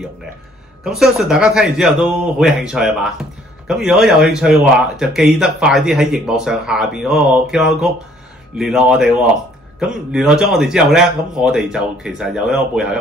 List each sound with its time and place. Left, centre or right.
0.8 s a man's voice: centre